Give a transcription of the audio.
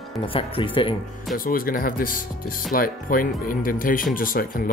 And the factory fitting. So it's always going to have this slight point indentation just so it can